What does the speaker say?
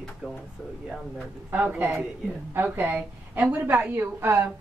Going, so yeah, I'm nervous. Okay. Bit, yeah. Okay. And what about you?